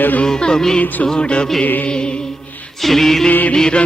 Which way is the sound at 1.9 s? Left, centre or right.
Centre.